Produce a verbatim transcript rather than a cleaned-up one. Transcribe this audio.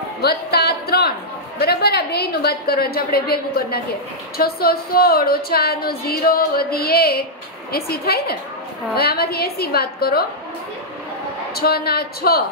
વત્તા ત્રણ, બરાબર? આ બે નું બાદ કરવાનું છે, આપણે ભેગું કરી નાખીએ. છસો સોળ ઓછા નો ઝીરો વધી એક, એસી થાય ને? હવે આમાંથી એસી બાદ કરો, છ ના છ.